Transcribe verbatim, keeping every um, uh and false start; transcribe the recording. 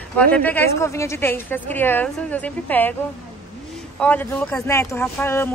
Vou até pegar a escovinha de dente pras crianças, eu sempre pego. Olha, do Lucas Neto, o Rafa ama.